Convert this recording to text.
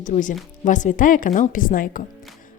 Друзі! Вас вітає канал Пізнайко.